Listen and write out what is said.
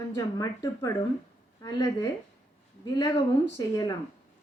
கொஞ்சம் மட்டுப்படும் அல்லது விலகவும் செய்யலாம்.